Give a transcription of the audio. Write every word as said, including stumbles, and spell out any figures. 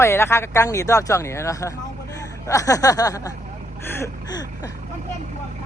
ยราคากลางหนีตัวช่วงนี้เนาะ เมาบ่ได้ มันเป็นช่วง